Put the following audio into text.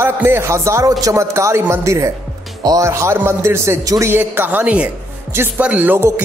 भारत में हजारों चमत्कारी मंदिर है और हर मंदिर से जुड़ी एक कहानी है जिस पर लोगों की।